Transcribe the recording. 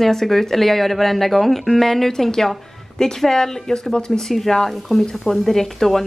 När jag ska gå ut, eller jag gör det varenda gång. Men nu tänker jag, det är kväll, jag ska bara till min syrra. Jag kommer ju ta på den direkt då.